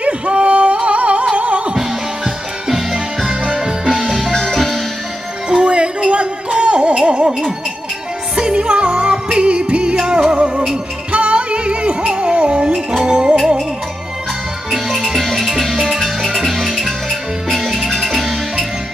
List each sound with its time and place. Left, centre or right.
0.0 s music: right
2.7 s music: centre
3.8 s music: centre
4.3 s music: centre
4.6 s music: centre
5.5 s music: right
8.6 s music: right
14.7 s music: centre